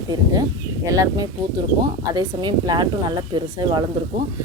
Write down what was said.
இருக்குது. எல்லாருக்குமே பூத்துருக்கும். அதே சமயம் பிளான்ட்டும் நல்லா பெருசாக வளர்ந்துருக்கும்.